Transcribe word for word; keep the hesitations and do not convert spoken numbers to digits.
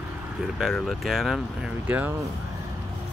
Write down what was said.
Get a better look at them. There we go.